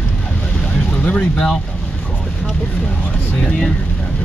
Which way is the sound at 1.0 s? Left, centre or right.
Centre.